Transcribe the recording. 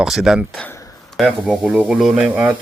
Antioxidant. Ayan, kumukulo-kulo na yung ating